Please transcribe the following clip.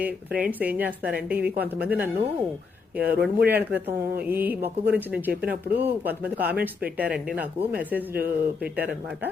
Friends ఏం చేస్తారంటే, ఇవి కొంతమంది నన్ను 2-3 ఏళ్ల క్రితం ఈ మొక్క గురించి నేను చెప్పినప్పుడు కొంతమంది కామెంట్స్ పెట్టారండి, నాకు మెసేజ్ పెట్టారనమాట.